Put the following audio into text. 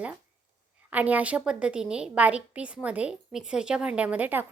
आणि अशा पद्धतीने बारीक पीसमध्ये मिक्सरच्या भांड्यामध्ये टाकून.